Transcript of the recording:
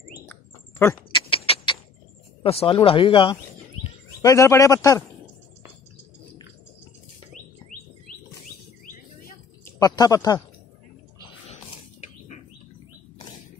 चल बस साल उड़ाएगा भाई, इधर पड़े पत्थर पत्थर पत्थर।